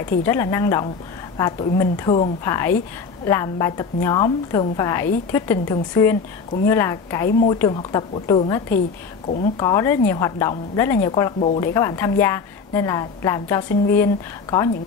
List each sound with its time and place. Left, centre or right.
0.2 s a woman's voice: centre
7.2 s a woman's voice: left